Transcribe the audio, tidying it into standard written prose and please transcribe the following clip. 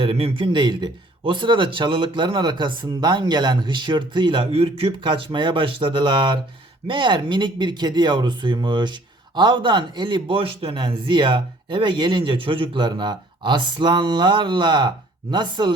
Mümkün değildi. O sırada çalılıkların arkasından gelen hışırtıyla ürküp kaçmaya başladılar. Meğer minik bir kedi yavrusuymuş. Avdan eli boş dönen Ziya eve gelince çocuklarına aslanlarla nasıl